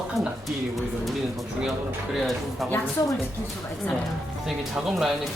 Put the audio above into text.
정확한 납기일이 오히려 우리는 더 중요하더라고요. 그래야지 작업을 했을 때. 약속을 지킬 수가 있잖아요. 그래서 이게 작업 라인이.